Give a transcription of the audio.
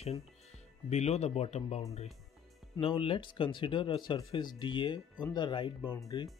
Below the bottom boundary. Now let's consider a surface dA on the right boundary.